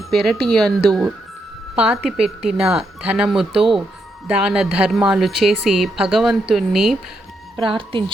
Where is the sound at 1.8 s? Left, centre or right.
Centre.